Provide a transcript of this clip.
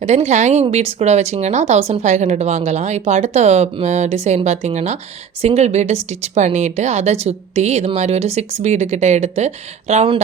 தென் hanging beads கூட வச்சிங்கன்னா 1500 வாங்கலாம். இப்போ அடுத்த டிசைன் பார்த்தீங்கன்னா single bead stitch பண்ணிவிட்டு அதை சுற்றி இது மாதிரி ஒரு 6 பீடு கிட்ட எடுத்து ரவுண்ட்.